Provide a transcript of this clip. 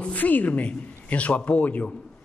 Firme en su apoyo.